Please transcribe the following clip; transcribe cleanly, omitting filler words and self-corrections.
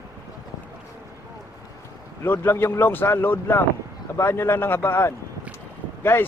Load lang yung longs ha, load lang. Habaan nyo lang ng habaan. Guys,